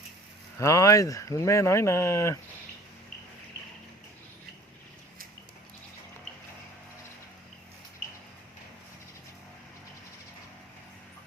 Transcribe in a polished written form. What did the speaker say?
ฮอยคุณแม่น้อยนา